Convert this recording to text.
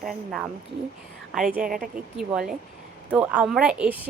নাম কি আর এই জায়গাটাকে কি বলে। তো আমরা এসে।